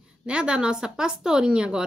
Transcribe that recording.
Né, da nossa pastorinha agora.